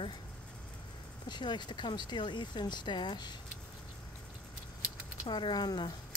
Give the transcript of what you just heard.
But she likes to come steal Ethan's stash. Caught her on the